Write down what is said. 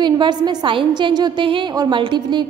Inverse में sign change होते हैं और मल्टीप्ली।